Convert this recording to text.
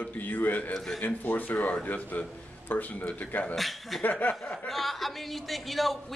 Look to you as an enforcer or just a person to kind of? No, I mean, you think, you know,